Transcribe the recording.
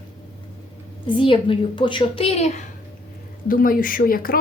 З'єдную по 4. Думаю, що якраз.